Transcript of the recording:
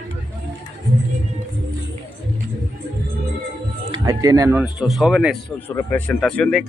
Ahí tienen a nuestros jóvenes con su representación de